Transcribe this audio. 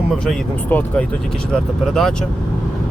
Ми вже їдемо стотка, і то тільки четверта передача.